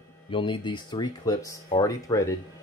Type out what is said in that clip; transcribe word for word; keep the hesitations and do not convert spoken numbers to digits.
You'll need these three clips already threaded.